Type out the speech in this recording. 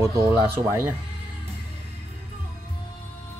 Motorola số 7 nha.